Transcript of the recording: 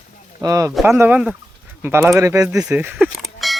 ও বান্ধ বান্ধ, ভালো করে পেঁচ দিছে।